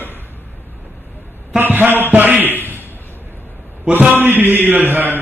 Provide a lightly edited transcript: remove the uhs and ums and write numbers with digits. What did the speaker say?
تطحن الضعيف وترمي به إلى الهامش.